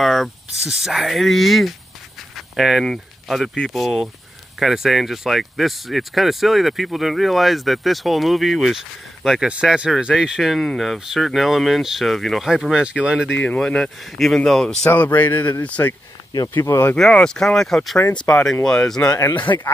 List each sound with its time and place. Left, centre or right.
0.0 s a sound: centre
0.8 s speech: centre
2.3 s a sound: centre
2.9 s speech: centre
9.5 s speech: centre
13.4 s speech: centre
14.1 s speech: centre
14.9 s a man's voice: left
16.6 s speech: left
16.9 s speech: centre
19.5 s speech: left